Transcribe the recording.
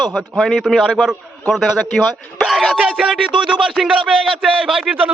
হয়নি, তুমি আরেকবার করো, দেখা যাক কি হয়। পেয়ে গেছে ছেলেটি, দুবার সিঙ্গারা পেয়ে গেছে। এই ভাইটির জন্য।